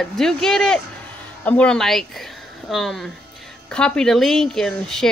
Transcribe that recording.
Do get it, I'm gonna like copy the link and share.